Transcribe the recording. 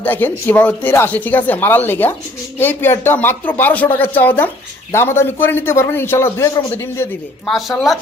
দেখেন কিভাবে তেরা আসে, ঠিক আছে, মারার লেগা। এই পেয়ারটা মাত্র 1200 টাকার চাওয়া দাম, দামাদামি করে নিতে পারবেন ইনশাল্লাহ, দু একের মধ্যে ডিম দিয়ে দিবে মাশাল্লাহ।